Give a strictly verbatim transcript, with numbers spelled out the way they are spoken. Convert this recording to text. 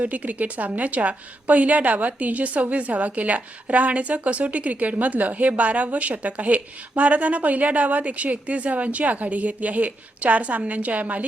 Cricket सामन्याच्या पहिल्या डावात तीनशे सव्वीस धावा केल्या. रहाणेचं कसोटी क्रिकेटमधलं हे बारावं शतक आहे. भारतानं पहिल्या डावात एकशे एकतीस धावांची आघाडी घेतली आहे. चार सामन्यांच्या या मालिकेत.